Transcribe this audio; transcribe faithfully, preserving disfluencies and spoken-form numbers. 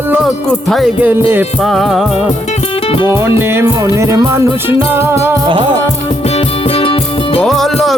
কোথায় গেলে পাই, মনে মনের মানুষ না। বলো।